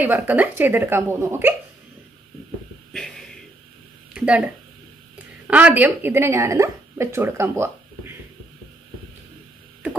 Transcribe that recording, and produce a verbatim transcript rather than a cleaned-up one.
ഈ വർക്കൊന്ന് ചെയ്തെടുക്കാൻ പോകുന്നു. ഓക്കെ, ഇതാണ്ട് ആദ്യം ഇതിനെ ഞാനൊന്ന് വെച്ചു കൊടുക്കാൻ പോവാം. ഇത്.